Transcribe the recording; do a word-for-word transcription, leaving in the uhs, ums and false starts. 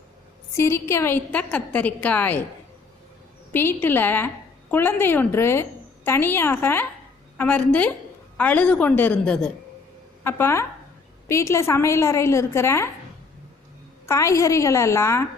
சிரிக்க வைத்த கத்தரிக்காய். வீட்டில் குழந்தை ஒன்று தனியாக அமர்ந்து அழுது கொண்டிருந்தது. அப்போ வீட்டில் சமையலறையில் இருக்கிற காய்கறிகளெல்லாம்.